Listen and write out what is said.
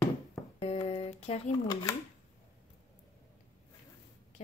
Carré moulu.